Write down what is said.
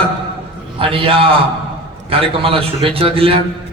आणि या कार्यक्रमाला शुभेच्छा दिल्या.